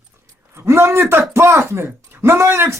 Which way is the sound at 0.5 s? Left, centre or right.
Right.